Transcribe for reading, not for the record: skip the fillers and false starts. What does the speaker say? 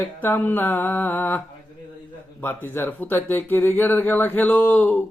দেখতাম না। বাতিজার ফুতাইতে ক্রিকেটের খেলা খেলো।